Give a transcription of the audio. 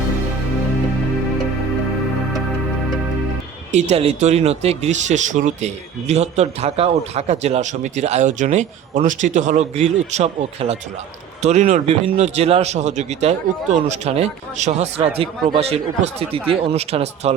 Italy তরিনোতে গ্রীষ্মের শুরুতে বৃহত্তর ঢাকা ও ঢাকা জেলা সমিতির আয়োজনে অনুষ্ঠিত হল গ্রিল উৎসব ও খেলাধুলা। তরিনোর বিভিন্ন জেলার সহযোগিতায় উক্ত অনুষ্ঠানে সহস্রাধিক প্রবাসীর উপস্থিতিতে অনুষ্ঠানস্থল।